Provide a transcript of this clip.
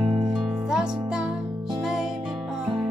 1,000 times, maybe more.